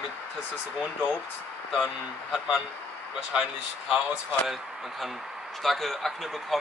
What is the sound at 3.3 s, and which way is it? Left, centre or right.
Speech, centre.